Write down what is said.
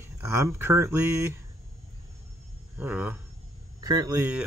I'm currently, I don't know, currently